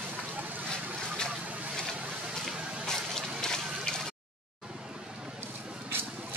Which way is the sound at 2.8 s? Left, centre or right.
Centre.